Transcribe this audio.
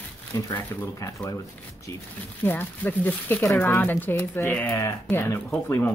Interactive little cat toy was cheap. Yeah, they can just kick it around and chase it. Yeah, and it hopefully won't.